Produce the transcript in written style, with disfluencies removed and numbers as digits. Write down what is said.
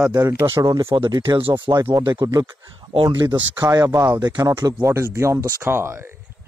They're interested only for the details of life, what they could look, only the sky above. They cannot look what is beyond the sky.